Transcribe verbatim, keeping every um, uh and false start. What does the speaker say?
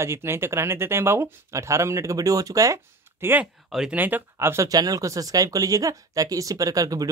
आज इतना ही तक रहने देते हैं बाबू, अठारह मिनट का वीडियो हो चुका है, ठीक है। और इतना ही तक आप सब चैनल को सब्सक्राइब कर लीजिएगा ताकि इसी प्रकार के वीडियो।